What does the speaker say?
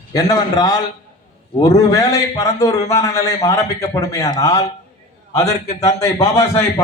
என்னவென்றால், ஒருவேளை பரந்தூர் விமான நிலையம் ஆரம்பிக்கப்படுமேயானால் அதற்கு தந்தை பாபா சாஹிப்.